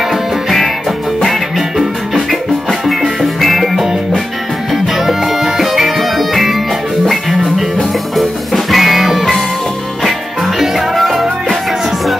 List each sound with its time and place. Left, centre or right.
2.9 s music: centre
10.6 s music: centre